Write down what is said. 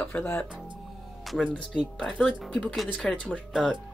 For that, run the speak, but I feel like people give this credit too much.